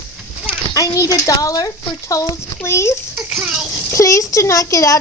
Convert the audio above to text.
I need $1 for tolls, please. Okay. Please do not get out.